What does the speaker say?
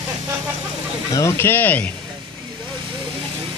Okay.